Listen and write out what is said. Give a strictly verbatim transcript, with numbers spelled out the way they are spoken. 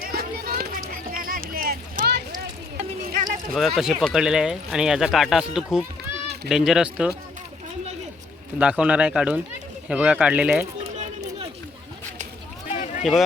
हे बघा कसे पकडलेले आहे आणि याचा काटा असतो तो खूप डेंजर असतो. तो दाखवणार आहे काढून. हे बघा, काढलेले आहे. हे बघा.